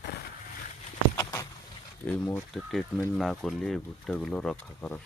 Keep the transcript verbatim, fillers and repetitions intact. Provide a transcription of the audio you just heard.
এই মুহূর্তে ট্রিটমেন্ট না করলে এই ভুট্টাগুলো রক্ষা করা।